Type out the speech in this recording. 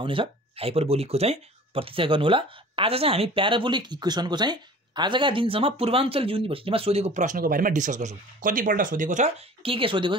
आउनेछ। हाइपरबोलिकको चाहिँ प्रतीक्षा गर्नुहोला। आज चाहिँ हामी प्याराबोलिक इक्वेसनको चाहिँ आजका दिनसम्म पूर्वाञ्चल युनिभर्सिटीमा सोधेको प्रश्नको बारेमा डिस्कस गर्छौँ। कतिपल्ट सोधेको छ, के के सोधेको।